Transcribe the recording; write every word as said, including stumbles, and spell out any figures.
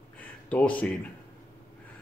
Tosin.